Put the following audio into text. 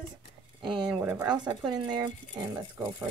And whatever else I put in there. And let's go for